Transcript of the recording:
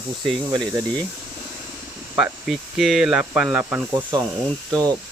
Pusing balik tadi. 4PK 880 untuk.